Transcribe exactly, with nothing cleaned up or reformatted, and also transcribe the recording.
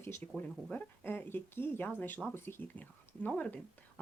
Фішки Колін Гувер, е, які я знайшла в усіх її книгах. Номер один.